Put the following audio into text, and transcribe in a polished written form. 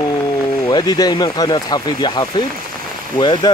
وهذه دائما قناة حفيظ يا حفيظ، وهذا.